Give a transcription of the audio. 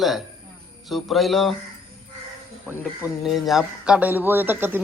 അല്ലേ? സൂപ്പറായില്ലോ. പണ്ട് പൊന്നെ, ഞാൻ കടയിൽ പോയ തക്കത്തിന്.